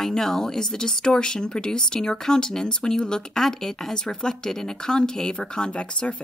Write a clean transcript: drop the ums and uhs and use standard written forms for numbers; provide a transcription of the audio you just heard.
I know, is the distortion produced in your countenance when you look at it as reflected in a concave or convex surface.